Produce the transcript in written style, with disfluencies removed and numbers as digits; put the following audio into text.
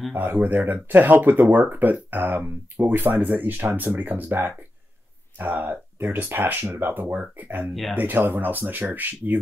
who are there to help with the work. But what we find is that each time somebody comes back, they're just passionate about the work, and they tell everyone else in the church, you